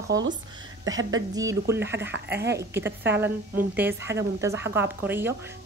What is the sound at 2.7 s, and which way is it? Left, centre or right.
Speech, centre.